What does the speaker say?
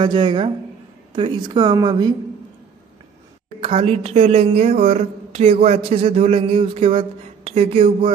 आ जाएगा। तो इसको हम अभी खाली ट्रे लेंगे और ट्रे को अच्छे से धो लेंगे। उसके बाद ट्रे के ऊपर।